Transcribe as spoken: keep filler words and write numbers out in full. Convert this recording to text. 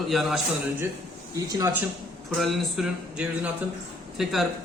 Yani açmadan önce. İlkini açın, pralini sürün, cevizini atın. Tekrar.